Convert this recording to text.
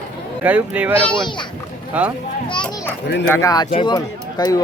કયું ફ્લેવર બોલ? હા કાકા, સાચું કયું?